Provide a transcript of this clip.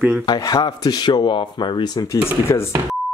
I have to show off my recent piece because.